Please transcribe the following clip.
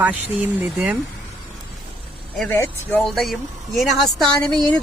Başlayayım dedim. Evet, yoldayım. Yeni hastaneme yeni